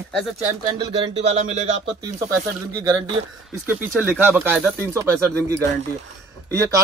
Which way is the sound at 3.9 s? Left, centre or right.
Centre.